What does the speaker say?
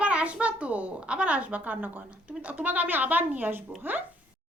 আবার আসবা তো, আবার আসবা, কান্না করে না তুমি, তোমাকে আমি আবার নিয়ে আসবো, হ্যাঁ।